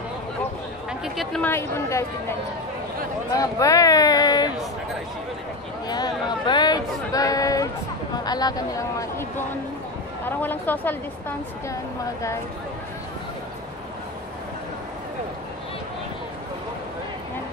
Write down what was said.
Ang cute-cute ng mga ibon, guys. Tignan niyo. Mga birds. Ayan, mga birds, birds. Mga alaga nilang mga ibon. Parang walang social distance dyan, mga guys. Ayan.